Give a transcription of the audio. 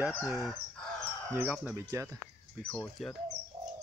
Chết như gốc này bị chết, bị khô chết.